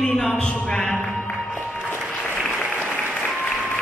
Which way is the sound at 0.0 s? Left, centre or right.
Centre.